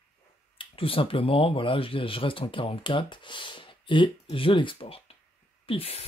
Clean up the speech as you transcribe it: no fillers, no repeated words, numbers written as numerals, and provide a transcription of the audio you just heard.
Tout simplement, voilà, je reste en 44 et je l'exporte. Pif.